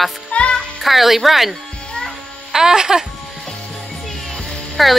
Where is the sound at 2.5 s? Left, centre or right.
Centre.